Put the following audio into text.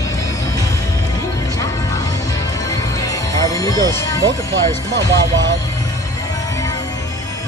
All right, we need those multipliers. Come on, Wild Wild.